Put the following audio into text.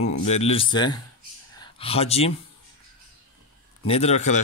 Verilirse hacim nedir arkadaşlar?